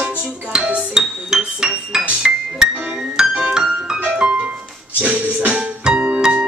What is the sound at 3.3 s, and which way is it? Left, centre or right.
Music, right.